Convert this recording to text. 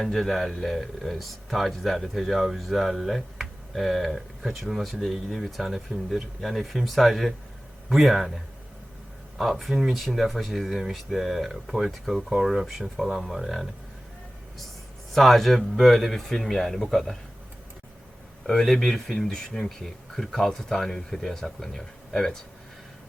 İşkencelerle, tacizlerle, tecavüzlerle kaçırılmasıyla ilgili bir tane filmdir. Yani film sadece bu yani. Film içinde faşizm, işte political corruption falan var yani. Sadece böyle bir film yani, bu kadar. Öyle bir film düşünün ki 46 tane ülkede yasaklanıyor. Evet.